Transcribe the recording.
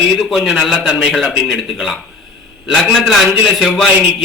இது கொஞ்சம் நல்ல தன்மைகள் அப்படின்னு எடுத்துக்கலாம். லக்னத்துல 5ல செவ்வாய்.